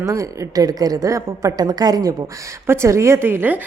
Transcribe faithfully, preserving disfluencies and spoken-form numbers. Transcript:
ഇട്ടെടുക്കരുത്, അപ്പോൾ പെട്ടെന്ന് കരിഞ്ഞു പോകും. അപ്പോൾ ചെറിയ തീയിൽ.